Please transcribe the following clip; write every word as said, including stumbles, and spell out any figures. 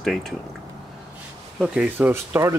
Stay tuned. Okay, so I've started.